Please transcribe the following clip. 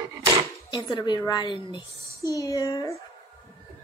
It's gonna be right in here.